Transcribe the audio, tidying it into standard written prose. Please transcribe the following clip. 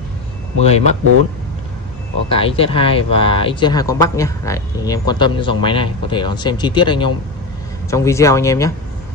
10 Mark 4, có cả XZ2 và XZ2 Compact nhé. Đấy, thì anh em quan tâm đến dòng máy này có thể đón xem chi tiết anh em trong video anh em nhé.